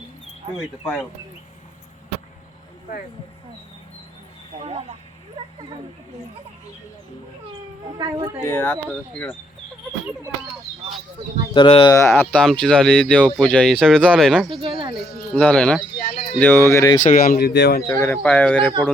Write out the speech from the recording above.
ठेवू इथं पायावर. ते आता इकडं. तर आता आमची झाली देवपूजा, ही सगळं झालंय ना? झालंय ना? देव वगैरे सगळे आमचे देवांच्या वगैरे पाय वगैरे पडून.